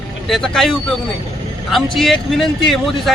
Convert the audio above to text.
त्याचा काही उपयोग नाही. आमची एक विनंती आहे मोदी साहेब.